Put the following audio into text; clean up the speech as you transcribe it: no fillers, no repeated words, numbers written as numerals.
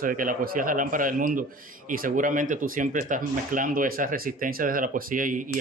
De que la poesía es la lámpara del mundo y seguramente tú siempre estás mezclando esa resistencia desde la poesía y